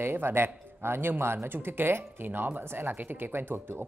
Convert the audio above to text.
Và đẹp. Nhưng mà nói chung thiết kế thì nó vẫn sẽ là cái thiết kế quen thuộc từ Oppo.